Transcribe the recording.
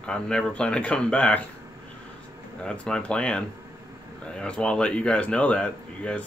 I'm never planning on coming back. That's my plan. I just want to let you guys know that. You guys.